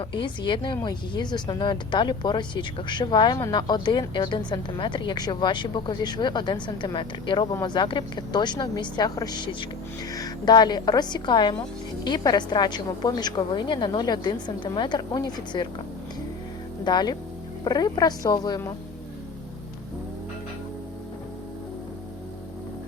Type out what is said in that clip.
І з'єднуємо її з основною деталлю по розсічках. Зшиваємо на 1,1 см, якщо ваші бокові шви 1 см, і робимо закріпки точно в місцях розсічки. Далі розсікаємо і перестрачуємо по мішковині на 0,1 см уніфіцирка. Далі припрасовуємо.